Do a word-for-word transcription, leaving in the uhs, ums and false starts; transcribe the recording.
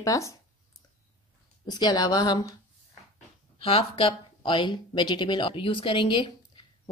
पास। उसके अलावा हम half cup oil vegetable use करेंगे।